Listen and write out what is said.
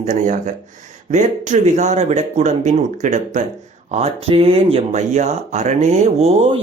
சிந்தனையாக. வேற்று விகார விடக்குடம்பின் உட்கிடப்ப ஆற்றேன் எம் ஐயா அரணே ஓ.